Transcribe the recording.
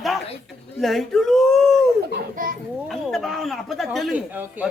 லைட்டுலு அந்த பாவனை அப்பதான் தெலுங்கு.